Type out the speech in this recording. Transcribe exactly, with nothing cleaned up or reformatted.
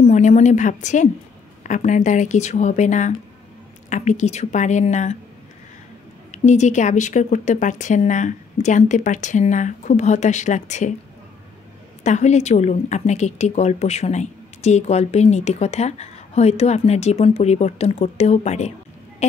মনে মনে ভাবছেন আপনার দ্বারা কিছু হবে না, আপনি কিছু পারেন না, নিজেকে আবিষ্কার করতে পারছেন না, জানতে পারছেন না, খুব হতাশ লাগছে। তাহলে চলুন আপনাকে একটি গল্প শোনাই, যে গল্পের নীতিকথা হয়তো আপনার জীবন পরিবর্তন করতেও পারে।